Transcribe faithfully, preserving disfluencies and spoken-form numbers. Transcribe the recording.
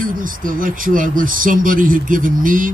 Students the lecture I wish somebody had given me.